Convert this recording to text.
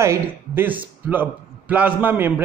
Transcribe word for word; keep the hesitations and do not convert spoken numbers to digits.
This plasma membrane.